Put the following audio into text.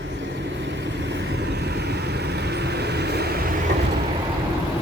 (no speech)